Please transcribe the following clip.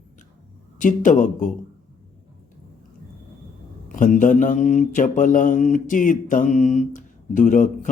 Cittavaggo. Phandanam chapalaṃ cittaṃ.